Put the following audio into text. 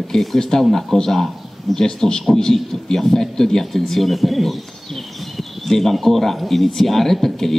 Perché questa è una cosa, un gesto squisito di affetto e di attenzione per noi. Deve ancora iniziare perché lì.